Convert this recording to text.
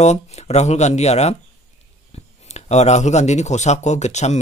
Rahul Gandhi-ara, Rahul Gandhini kosako gitcham